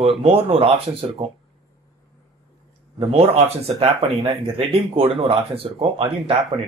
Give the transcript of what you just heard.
மோர்னு ஒரு ஆப்ஷன்ஸ் இருக்கும். இந்த மோர் ஆப்ஷன்ஸை டேப் பண்ணீங்கன்னா இங்க ரெடீம் கோடுன்னு ஒரு ஆப்ஷன்ஸ் இருக்கும். அதையும் டேப்.